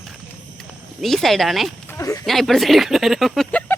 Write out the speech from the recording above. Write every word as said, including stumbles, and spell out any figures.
ഈ സൈഡാണേ, ഞാൻ ഇപ്പഴത്തെ സൈഡിൽ കൂടെ വരാം.